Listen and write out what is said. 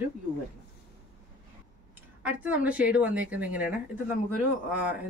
ഒരു വ്യൂ വരുന്നത്. അടുത്ത നമ്മുടെ ഷെയ്ഡ് വന്നേക്കുന്നത് ഇങ്ങനെയാണ്. ഇത് നമുക്കൊരു